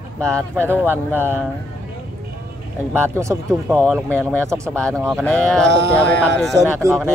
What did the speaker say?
បាទ ថ្វាយធូបាន បាទ បាទ ខ្ញុំសូមជូនពរលោកម៉ែ លោកម៉ែសុខសប្បាយទាំងអស់គ្នា ទុកតែវិបត្តិជ័យជំនះទាំងអស់គ្នា។